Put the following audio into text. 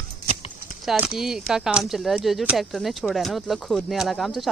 चाची का काम चल रहा है, जो जो ट्रैक्टर ने छोड़ा है ना, मतलब खोदने वाला काम, तो।